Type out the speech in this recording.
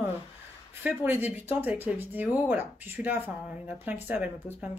fait pour les débutantes avec les vidéos, voilà. Puis je suis là, enfin, il y en a plein qui savent, elles me posent plein de